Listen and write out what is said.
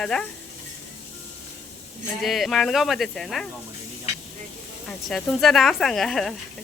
दादा, म्हणजे माणगावमध्येच आहे ना? अच्छा, तुमचं नाव सांगा.